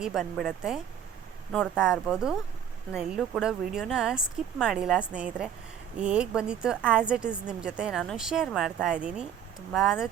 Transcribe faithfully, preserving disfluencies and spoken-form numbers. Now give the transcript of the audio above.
ಬಂದ್ಬಿಡುತ್ತೆ. ನೋಡ್ತಾ ಇರ್ಬೋದು, ನಾನು ಎಲ್ಲೂ ಕೂಡ ವೀಡಿಯೋನ ಸ್ಕಿಪ್ ಮಾಡಿಲ್ಲ ಸ್ನೇಹಿತರೆ. ಹೇಗೆ ಬಂದಿತ್ತು as it is ನಿಮ್ಮ ಜೊತೆ ನಾನು ಶೇರ್ ಮಾಡ್ತಾ ಇದ್ದೀನಿ. ತುಂಬ ಅಂದರೆ.